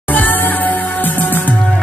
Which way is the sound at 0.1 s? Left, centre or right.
Left.